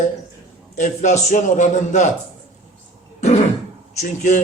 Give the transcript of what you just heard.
Enflasyon oranında çünkü.